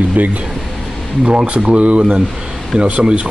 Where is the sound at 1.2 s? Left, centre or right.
Right.